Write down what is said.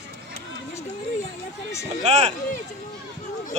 Я же говорю, я хорошо. Макар!